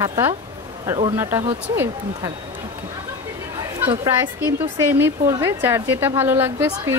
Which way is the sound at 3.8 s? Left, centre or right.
Right.